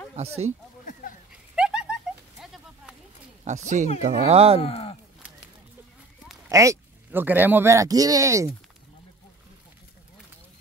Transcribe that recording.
Así. Así, cabal. ¡Ey! Lo queremos ver aquí, ve.